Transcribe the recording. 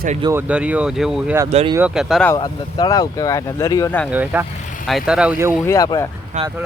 Side જો દરિયો જેવું છે. આ દરિયો કે તળાવ? આ તળાવ કહેવાય અને દરિયો ના કહેવાય કા. આ તળાવ જેવું છે આપણે. હા, થોડો.